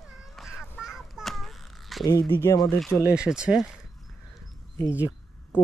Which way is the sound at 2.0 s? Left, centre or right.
Centre.